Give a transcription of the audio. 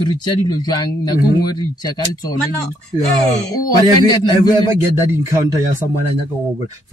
Re tšea dilo jwang nako nngwe re itšea ka letsolo. But have you ever get that encounter ya someone a nyaka go?